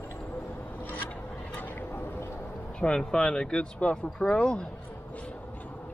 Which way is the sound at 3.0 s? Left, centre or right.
Centre.